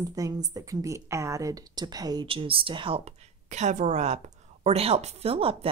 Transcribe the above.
Things that can be added to pages to help cover up or to help fill up that.